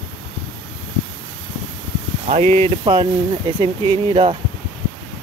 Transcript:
Air depan SMK ni dah.